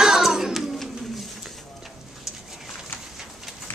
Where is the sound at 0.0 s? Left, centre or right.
Centre.